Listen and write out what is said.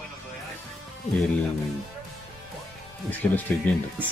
Es que lo estoy viendo.